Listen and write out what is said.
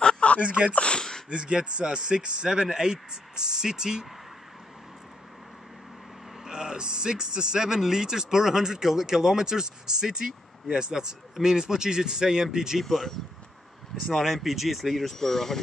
This gets 6, 7, 8 city. 6 to 7 liters per 100 kilometers city. Yes, that's, I mean, it's much easier to say MPG, but it's not MPG, it's liters per 100.